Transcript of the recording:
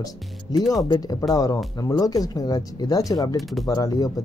Leo update எப்படா வரும்? நம்ம லோகேஷ் கனகராஜ் ஏதாச்சும் ஒரு அப்டேட் கொடுப்பாரா லியோ பற்றி?